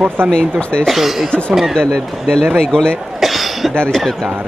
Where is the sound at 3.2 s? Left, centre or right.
Centre.